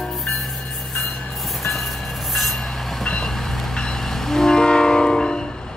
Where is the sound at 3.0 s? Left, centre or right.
Centre.